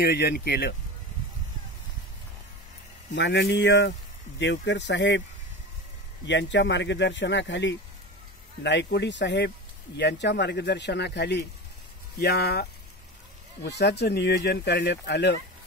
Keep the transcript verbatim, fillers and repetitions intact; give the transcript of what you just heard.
नियोजन केलं. माननीय देवकर साहेब यांच्या मार्गदर्शनाखाली, नायकोडी साहेब यांच्या मार्गदर्शनाखाली या ऊसाचं नियोजन करण्यात आलं.